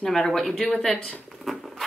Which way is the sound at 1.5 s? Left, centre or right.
Centre.